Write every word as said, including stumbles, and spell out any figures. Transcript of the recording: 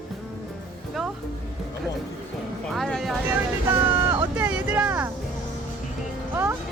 너? 아야야야. 어때 얘들아? 어?